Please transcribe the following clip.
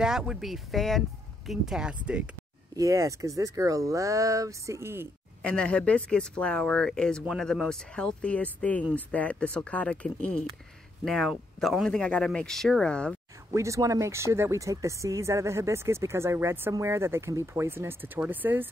That would be fan-king-tastic. Yes, because this girl loves to eat. And the hibiscus flower is one of the most healthiest things that the sulcata can eat. Now, the only thing I got to make sure of, we just want to make sure that we take the seeds out of the hibiscus because I read somewhere that they can be poisonous to tortoises.